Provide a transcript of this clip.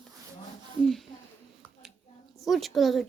Full çikolata.